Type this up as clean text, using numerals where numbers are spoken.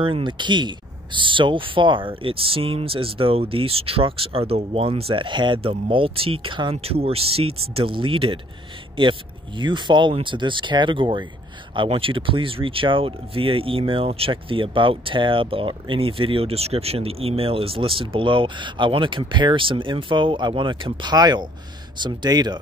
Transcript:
Turn the key. So far, it seems as though these trucks are the ones that had the multi-contour seats deleted. If you fall into this category, I want you to please reach out via email, check the About tab or any video description. The email is listed below. I want to compare some info. I want to compile some data.